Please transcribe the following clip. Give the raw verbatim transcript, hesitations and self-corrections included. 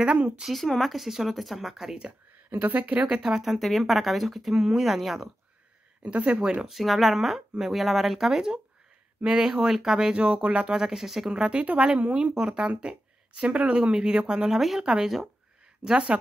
Da muchísimo más que si solo te echas mascarilla. Entonces creo que está bastante bien para cabellos que estén muy dañados. Entonces, bueno, sin hablar más, me voy a lavar el cabello. Me dejo el cabello con la toalla que se seque un ratito, ¿vale? Muy importante, siempre lo digo en mis vídeos, cuando os lavéis el cabello, ya sea